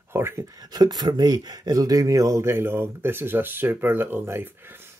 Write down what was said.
Or look for me, it'll do me all day long. This is a super little knife.